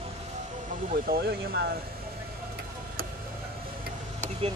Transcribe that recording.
Mặc dù buổi tối rồi nhưng mà sinh viên.